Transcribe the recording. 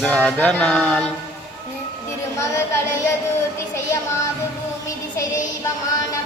அதனால். திருமக கலையதூர் திசையமாது பூமி திசை தெய்வமான.